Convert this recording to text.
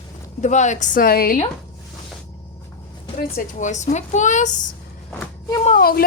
2XL, 38 пояс. І ми оглядаємо.